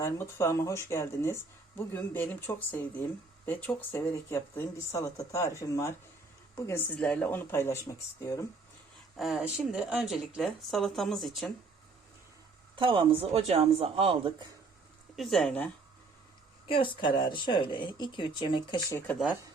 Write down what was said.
Mutfağıma hoş geldiniz. Bugün benim çok sevdiğim ve çok severek yaptığım bir salata tarifim var. Bugün sizlerle onu paylaşmak istiyorum. Şimdi öncelikle salatamız için tavamızı ocağımıza aldık. Üzerine göz kararı şöyle 2-3 yemek kaşığı kadar.